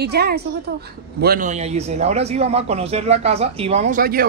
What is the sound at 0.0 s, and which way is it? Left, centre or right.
A woman's voice, right.